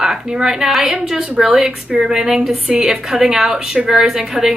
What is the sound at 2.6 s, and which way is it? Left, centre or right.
Speech, right.